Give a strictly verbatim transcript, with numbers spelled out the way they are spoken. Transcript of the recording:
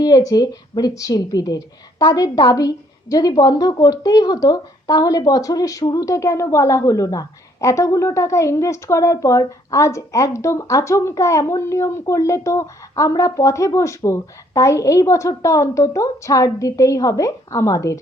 দিয়েছে মৃৎশিল্পীদের। তাদের দাবি, যদি বন্ধ করতেই হতো তাহলে বছরের শুরুতে কেন বলা হলো না? এতগুলো টাকা ইনভেস্ট করার পর আজ একদম আচমকা এমন নিয়ম করলে তো আমরা পথে বসবো। তাই এই বছরটা অন্তত ছাড় দিতেই হবে আমাদের।